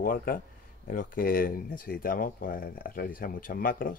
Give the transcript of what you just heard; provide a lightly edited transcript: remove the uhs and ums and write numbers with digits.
Warcraft en los que necesitamos, pues, realizar muchas macros.